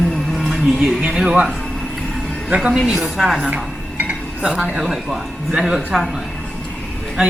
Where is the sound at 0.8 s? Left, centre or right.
Centre.